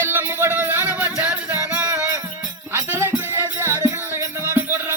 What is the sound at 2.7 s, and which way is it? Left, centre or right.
Music, right.